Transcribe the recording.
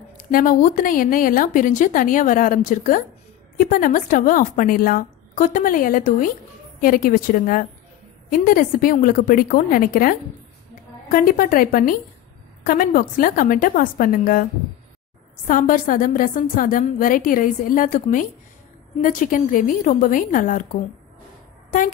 நம்ம ஊற்றின எண்ணெயெல்லாம் பிரிஞ்சு தனியாக வர ஆரம்பிச்சிருக்கு. இப்போ நம்ம ஸ்டவ்வை ஆஃப் பண்ணிடலாம். கொத்தமல்லி இலை தூவி இறக்கி வச்சிடுங்க. இந்த ரெசிபி உங்களுக்கு பிடிக்கும்னு நினைக்கிறேன். கண்டிப்பாக ட்ரை பண்ணி கமெண்ட் பாக்ஸில் கமெண்ட்டை பாஸ் பண்ணுங்கள். சாம்பார் சாதம், ரசம் சாதம், வெரைட்டி ரைஸ் எல்லாத்துக்குமே இந்த சிக்கன் கிரேவி ரொம்பவே நல்லாயிருக்கும். Thank.